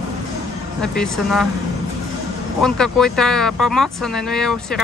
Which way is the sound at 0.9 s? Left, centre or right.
Centre.